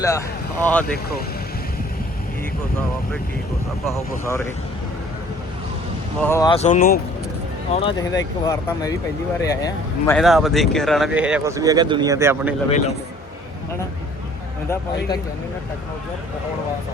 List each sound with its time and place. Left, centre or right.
0.0 s speech: centre
3.8 s speech: centre
6.1 s speech: centre; by 7.0 s left
7.7 s speech: centre